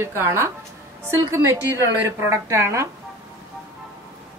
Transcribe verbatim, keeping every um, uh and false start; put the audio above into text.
ആണ്. Silk material ഉള്ള ഒരു പ്രൊഡക്റ്റ് ആണ്.